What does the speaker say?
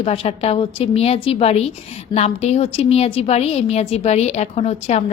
বাসাটা হচ্ছে মিয়াজি বাড়ি, নামটাই হচ্ছে মিয়াজি বাড়ি। এই মিয়াজি বাড়ি এখন হচ্ছে আমরা।